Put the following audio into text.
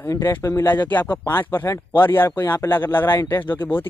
Interest पे मिला है, जो कि आपका 5% पर ईयर आपको यहाँ पे लग रहा है इंटरेस्ट, जो कि बहुत ही।